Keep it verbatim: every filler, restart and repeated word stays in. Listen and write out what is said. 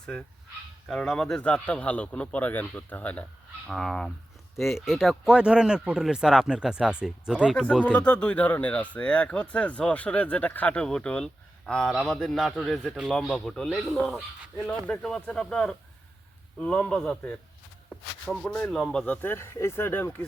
কারণ আমাদের জাতটা ভালো, কোনো পরাগায়ন করতে হয় না। আহ, তে এটা কয় ধরনের পটলের চারা আপনার কাছে আছে যদি একটু আমার কাছে বলতেন? মূলত দুই ধরনের আছে। এক হচ্ছে যশোরের যেটা খাটো পটল, আর আমাদের নাটোরের যেটা লম্বা পটল। এগুলো এই লট দেখতে পাচ্ছেন আপনার লম্বা জাতের, সম্পূর্ণই লম্বা জাতের। এই সাইডে আমি কিছু।